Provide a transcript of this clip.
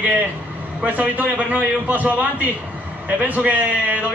Che questa vittoria per noi è un passo avanti e penso che dobbiamo.